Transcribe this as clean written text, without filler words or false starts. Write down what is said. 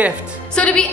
Gift. So to be